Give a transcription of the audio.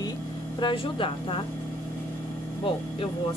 Pra ajudar, tá? Bom, eu vou